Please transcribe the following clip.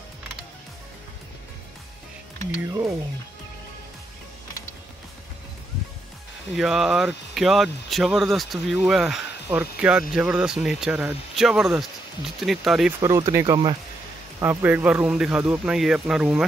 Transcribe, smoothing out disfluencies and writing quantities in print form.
यो यार क्या ज़बरदस्त व्यू है और क्या ज़बरदस्त नेचर है, ज़बरदस्त। जितनी तारीफ़ करो उतनी कम है। आपको एक बार रूम दिखा दूँ अपना, ये अपना रूम है।